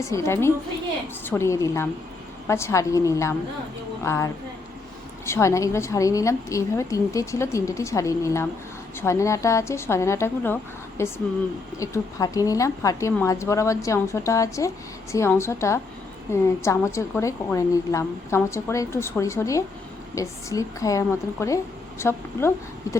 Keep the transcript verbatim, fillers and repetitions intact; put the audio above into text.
সেটা আমি ছড়িয়ে দিলাম বা ছাড়িয়ে নিলাম। আর সয়না এগুলো ছাড়িয়ে নিলাম। এইভাবে তিনটে ছিল, তিনটেতেই ছাড়িয়ে নিলাম। সয়না ডাঁটা আছে, সয়না ডাঁটাগুলো বেশ একটু ফাটিয়ে নিলাম। ফাটিয়ে মাঝ বরাবর যে অংশটা আছে সেই অংশটা চামচে করে করে নিলাম। চামচে করে একটু সরিয়ে সরিয়ে বেশ স্লিপ খাওয়ার মতন করে সবগুলো ভিতরে।